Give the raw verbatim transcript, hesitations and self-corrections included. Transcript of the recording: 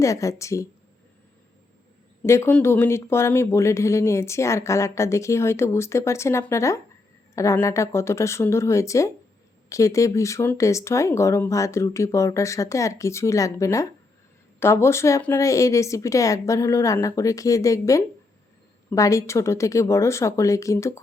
দেখাচ্ছি। দেখুন, দু মিনিট পর আমি বলে ঢেলে নিয়েছি, আর কালারটা দেখেই হয়তো বুঝতে পারছেন আপনারা রান্নাটা কতটা সুন্দর হয়েছে। খেতে ভীষণ টেস্ট হয়, গরম ভাত, রুটি, পরোটার সাথে আর কিছুই লাগবে না। তো অবশ্যই আপনারা এই রেসিপিটা একবার হলেও রান্না করে খেয়ে দেখবেন। বাড়ির ছোট থেকে বড় সকলে কিন্তু।